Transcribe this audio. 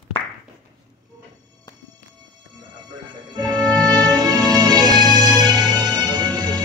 (no speech)